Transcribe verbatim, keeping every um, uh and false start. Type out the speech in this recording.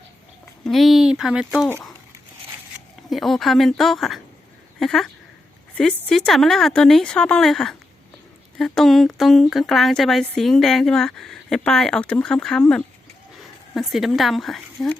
นี่พาเมโต นี่โอพาเมนโตค่ะ นะคะ สีสีจัดมาเลยค่ะ ตัวนี้ชอบมากเลยค่ะ ตรงตรงกลางๆจะใบสีแดงใช่ไหมคะไอ้ปลายออกจะค้ำๆแบบ มันสีดำๆค่ะ